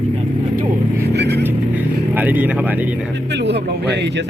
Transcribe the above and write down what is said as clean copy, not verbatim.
จู้ อ่านได้ดีนะครับ อ่านได้ดีนะครับ ไม่รู้ครับเราไม่ใช่เชื้อ